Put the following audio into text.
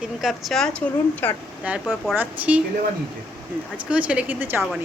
3 cup চা, চলুন চা, তারপর পড়াচ্ছি। ছেলে বানিয়েছে। আজকেও ছেলে কিন্তু চা বানিয়েছে।